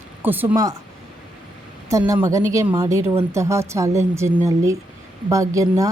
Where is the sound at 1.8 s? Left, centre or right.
Centre.